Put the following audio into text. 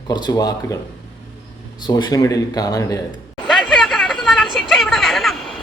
കുറച്ച് വാക്കുകൾ സോഷ്യൽ മീഡിയയിൽ കാണാനിടയായത്. ഗൾഫിലൊക്കെ നടത്തുന്നവരാണ് ശിക്ഷ ഇവിടെ വരണം.